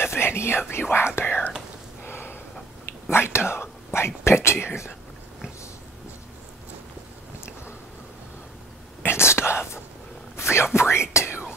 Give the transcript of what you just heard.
If any of you out there like to like pitch in and stuff, feel free to.